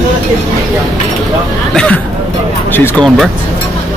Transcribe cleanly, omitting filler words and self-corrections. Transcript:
Cheese corn, bro.